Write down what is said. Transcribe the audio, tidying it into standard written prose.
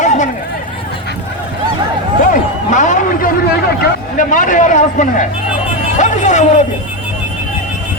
இந்த மாட்டை யாரும் அரெஸ்ட் பண்ணுங்க.